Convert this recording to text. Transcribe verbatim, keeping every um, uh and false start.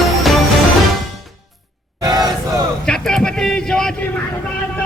Chhatrapati Shivaji महाराजांचा.